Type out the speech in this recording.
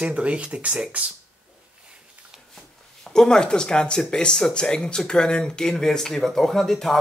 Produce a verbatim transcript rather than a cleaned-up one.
Sind richtig sechs. Um euch das Ganze besser zeigen zu können, gehen wir jetzt lieber doch an die Tafel.